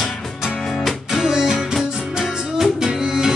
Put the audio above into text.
To end this misery.